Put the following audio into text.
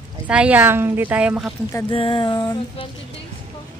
Sayang, hindi tayo makapunta doon. 20 days pa.